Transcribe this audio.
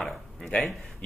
Okay?